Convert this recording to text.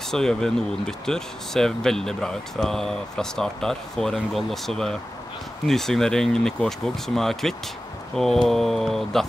Så gjør vi noen bytter. Ser veldig bra ut fra start der. Får en goal også ved nysignering Nico Årsbukk, som er kvikk. Og.